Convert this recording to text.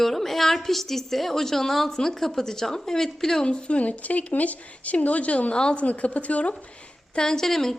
Eğer piştiyse ocağın altını kapatacağım. Evet, pilavımın suyunu çekmiş. Şimdi ocağımın altını kapatıyorum. Tenceremin